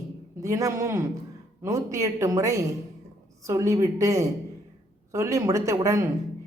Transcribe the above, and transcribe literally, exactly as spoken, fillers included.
தினமும் நூற்றி எட்டு முறை சொல்லிவிட்டு சொல்லி முடித்தவுடன்.